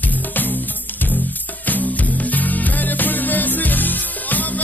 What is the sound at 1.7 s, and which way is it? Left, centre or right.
Music, left.